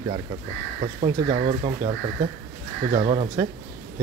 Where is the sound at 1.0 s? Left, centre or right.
Right.